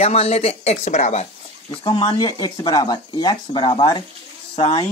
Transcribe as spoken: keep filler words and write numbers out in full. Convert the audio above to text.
क्या मान लेते हैं एक्स बराबर, इसको हम मान लिया एक्स बराबर, एक्स बराबर साइन।